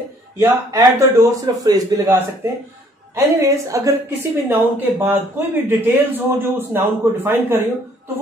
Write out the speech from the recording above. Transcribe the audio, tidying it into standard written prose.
या eight the door सिर्फ phrase भी लगा सकते हैं। एनीवेज, अगर किसी भी नाउन के बाद कोई भी डिटेल्स हो जो उस नाउन को डिफाइन कर रही हो तो।